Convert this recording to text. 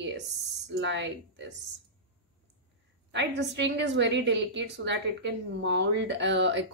Yes, like this. Right, the string is very delicate so that it can mold.